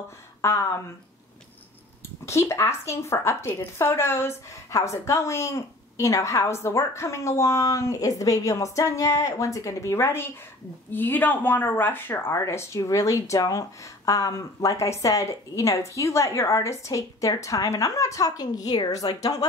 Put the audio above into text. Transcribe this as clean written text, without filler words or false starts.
Keep asking for updated photos. How's it going? You know, how's the work coming along? Is the baby almost done yet? When's it going to be ready? You don't want to rush your artist. You really don't. Like I said, you know, if you let your artist take their time, and I'm not talking years, like don't let